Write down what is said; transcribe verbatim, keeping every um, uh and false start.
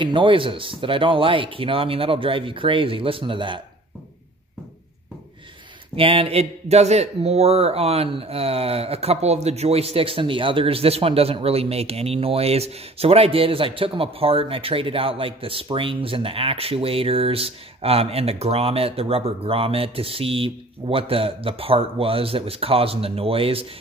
Noises that I don't like, you know, I mean, that'll drive you crazy. Listen to that. And it does it more on uh, a couple of the joysticks than the others. This one doesn't really make any noise. So what I did is I took them apart and I traded out like the springs and the actuators um, and the grommet, the rubber grommet, to see what the, the part was that was causing the noise.